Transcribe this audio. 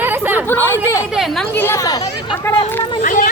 ಇದೆ, ನಮ್ಗಿಲ್ಲ ಸರ್.